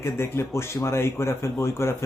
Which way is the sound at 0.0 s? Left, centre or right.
Left.